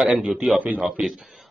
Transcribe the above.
And duty of his office.